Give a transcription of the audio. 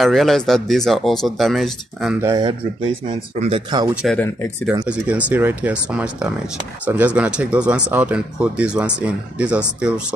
I realized that these are also damaged and I had replacements from the car which had an accident. As you can see right here, so much damage. So I'm just gonna take those ones out and put these ones in. These are still so